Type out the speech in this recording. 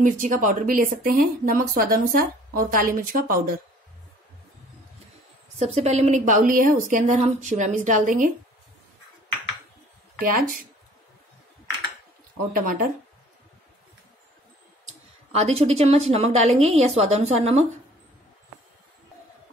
मिर्ची का पाउडर भी ले सकते हैं, नमक स्वादानुसार और काली मिर्च का पाउडर। सबसे पहले मैंने एक बाउल लिया है, उसके अंदर हम शिमला मिर्च डाल देंगे, प्याज और टमाटर। आधी छोटी चम्मच नमक डालेंगे या स्वादानुसार नमक।